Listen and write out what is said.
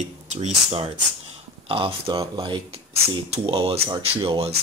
It restarts after like say 2 hours or 3 hours.